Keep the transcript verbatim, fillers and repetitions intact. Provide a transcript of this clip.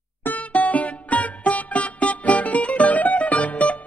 (no speech)